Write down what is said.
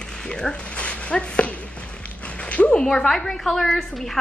Here, let's see. Ooh, more vibrant colors. We